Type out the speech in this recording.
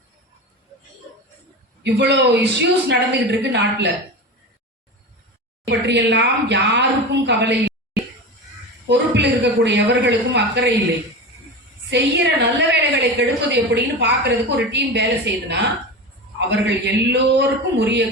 இவ்வளோ இஷ்யூஸ் நடந்துகிட்டு இருக்கு நாட்டுல. பற்றியெல்லாம் யாருக்கும் கவலை இல்லை. பொறுப்பில் இருக்கக்கூடிய எவர்களுக்கும் அக்கறை இல்லை. செய்யற நல்ல வேலைகளை கெடுப்பது எப்படின்னு பாக்குறதுக்கு ஒரு டீம் வேலை செய்யுதுன்னா அவர்கள் எல்லோருக்கும் உரிய.